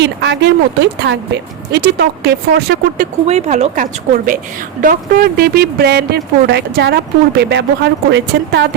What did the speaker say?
আগের মতোই থাকবে। এটি ত্বককে ফর্সা করতে খুবই ভালো কাজ করবে। ডক্টর দেবী ব্র্যান্ডের প্রোডাক্ট যারা পূর্বে ব্যবহার করেছেন তাদের।